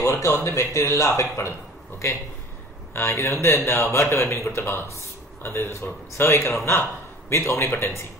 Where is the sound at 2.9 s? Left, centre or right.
Left.